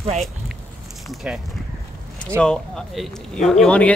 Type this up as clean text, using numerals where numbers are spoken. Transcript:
Right. Okay. So you want to get